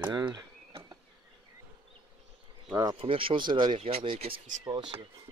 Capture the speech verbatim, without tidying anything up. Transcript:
Voilà, la première chose, c'est d'aller regarder qu'est-ce qui se passe là.